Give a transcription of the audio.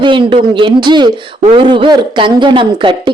வேண்டும் என்று ஒருவர் கங்கணம் கட்டி.